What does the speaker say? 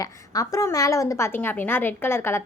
அப்புறம் மேலே வந்து பார்த்திங்க அப்படின்னா red colour colour.